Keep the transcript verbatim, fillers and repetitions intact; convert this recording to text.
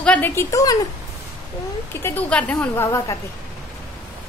کردے کی توں ہن کتے توں کردے ہن؟ واہ واہ کردے۔